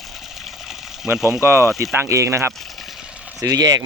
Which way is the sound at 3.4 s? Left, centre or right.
Right.